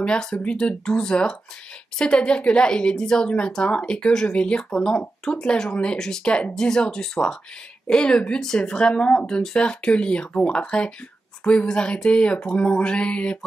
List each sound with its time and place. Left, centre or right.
0.0 s a woman's voice: centre